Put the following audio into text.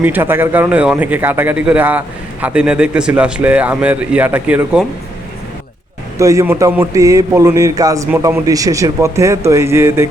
মিঠা থাকার কারণে অনেকে কাটাকাটি করে হাতে নিয়ে দেখতেছিল আসলে আমের ইয়াটা কীরকম। তো এই যে মোটামুটি পলনির কাজ মোটামুটি শেষের পথে। তো এই যে।